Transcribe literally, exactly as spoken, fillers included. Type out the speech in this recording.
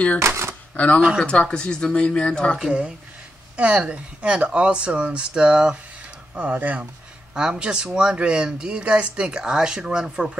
Here, and I'm not gonna talk because he's the main man talking. Okay. And, and also and stuff. Oh, damn. I'm just wondering, do you guys think I should run for